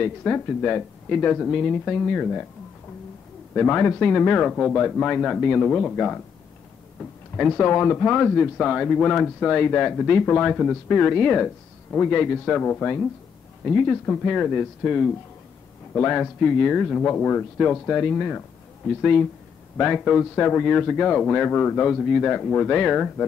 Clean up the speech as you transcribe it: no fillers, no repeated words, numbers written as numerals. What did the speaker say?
Accepted that it doesn't mean anything near that. They might have seen a miracle, but might not be in the will of God. And so on the positive side, we went on to say that the deeper life in the Spirit is, and we gave you several things, and you just compare this to the last few years and what we're still studying now. You see, back those several years ago, whenever those of you that were there, that